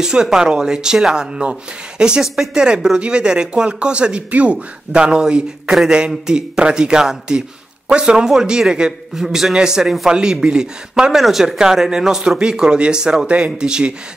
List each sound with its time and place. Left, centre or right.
0.0 s speech: centre
5.7 s speech: centre
5.9 s speech: centre